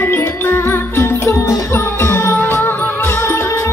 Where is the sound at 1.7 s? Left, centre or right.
Left.